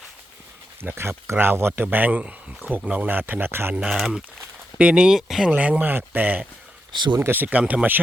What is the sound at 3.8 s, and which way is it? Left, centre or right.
Speech, centre.